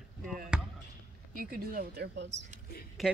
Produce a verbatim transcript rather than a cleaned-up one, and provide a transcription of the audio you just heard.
Yeah. You could do that with AirPods.